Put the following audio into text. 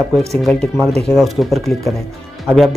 आपको एक single tick mark दिखेगा, उसके ऊपर क्लिक करना है। अभी आप।